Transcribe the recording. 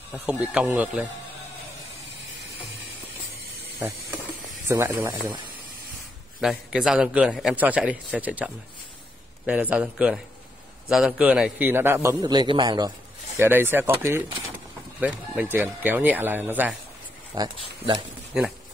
Nó không bị cong ngược lên. Đây, dừng lại, dừng lại, dừng lại. Đây, cái dao răng cưa này, em cho chạy đi, cho chạy chậm này. Đây là dao răng cưa này. Dao răng cưa này khi nó đã bấm được lên cái màng rồi thì ở đây sẽ có cái vết, mình chỉ cần kéo nhẹ là nó ra. Đấy, đây, như này.